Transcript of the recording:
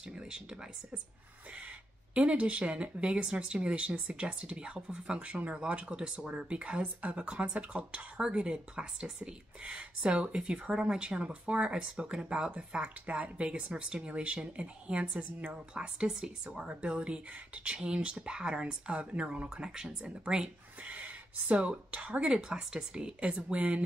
Stimulation devices. In addition, vagus nerve stimulation is suggested to be helpful for functional neurological disorder because of a concept called targeted plasticity. So if you've heard on my channel before, I've spoken about the fact that vagus nerve stimulation enhances neuroplasticity, so our ability to change the patterns of neuronal connections in the brain. So targeted plasticity is when